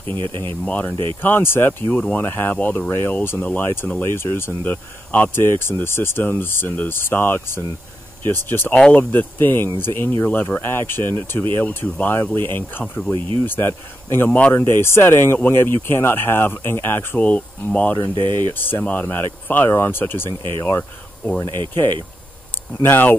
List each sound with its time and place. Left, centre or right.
0.7 s speech: left
1.9 s speech: left
2.2 s speech: left
2.5 s speech: left
3.6 s speech: left
4.6 s speech: left
5.3 s speech: left
8.7 s speech: centre
9.1 s speech: left
17.2 s speech: left
18.0 s speech: left